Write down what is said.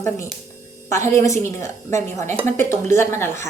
แบบนี้ ปลาทะเลมันสิมีเนื้อแบบนี้พอเนี่ยมันเป็นตรงเลือดมันน่ะล่ะค่ะ